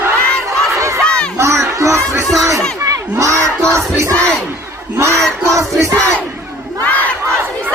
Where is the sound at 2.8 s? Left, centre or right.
Right.